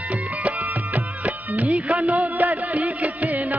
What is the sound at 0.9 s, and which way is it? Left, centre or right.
Music, right.